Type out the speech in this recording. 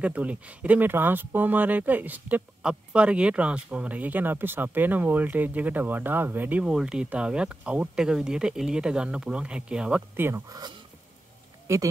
තුලින්. ඉතින් මේ ට්‍රාන්ස්ෆෝමර් එක ස්ටෙප් අප් වර්ගයේ ට්‍රාන්ස්ෆෝමර් එක. ඒ කියන්නේ අපි සපයන වෝල්ටේජ් එකට වඩා වැඩි වෝල්ටීයතාවයක් අවුට් එක විදිහට එළියට ගන්න පුළුවන් හැකියාවක් තියෙනවා. ඉතින්.